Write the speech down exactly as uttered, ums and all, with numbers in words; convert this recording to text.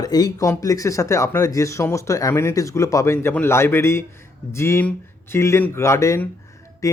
এই কমপ্লেক্সের সাথে আপনারা যে সমস্ত অ্যামেনিটিসগুলো পাবেন, যেমন library, gym, children garden.